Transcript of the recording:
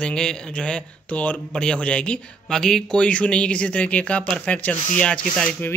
देंगे जो है तो और बढ़िया हो जाएगी। बाकी कोई इशू नहीं है किसी तरीके का, परफेक्ट चलती है आज की तारीख में भी।